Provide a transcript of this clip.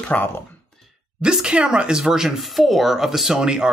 Problem. This camera is version 4 of the Sony.